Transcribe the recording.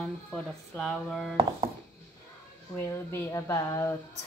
For the flowers will be about